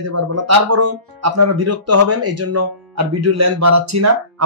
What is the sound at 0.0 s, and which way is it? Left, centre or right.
Speech, right.